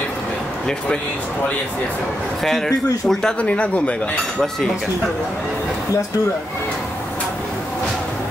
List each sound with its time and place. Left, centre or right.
2.4 s speech: centre
3.3 s speech: left